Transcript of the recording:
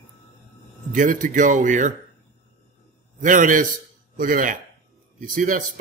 Get it to go here. There it is. Look at that. You see that